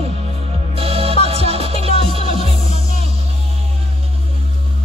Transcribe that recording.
Bạc trắng tình đời, xin mời quý vị cùng lắng nghe.